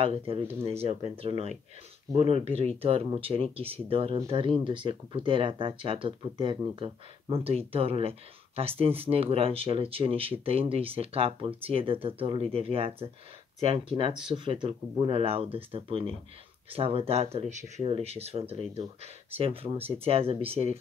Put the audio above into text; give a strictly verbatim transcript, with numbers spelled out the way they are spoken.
Roagă-te lui Dumnezeu pentru noi. Bunul biruitor, mucenic Isidor, întărindu-se cu puterea ta cea atotputernică, Mântuitorule, a stins negura înșelăciunii și tăindu-i se capul ție dătătorului de viață, ți-a închinat sufletul cu bună laudă, stăpâne. Slavă Tatălui și Fiului și Sfântului Duh! Se înfrumusețează biserica.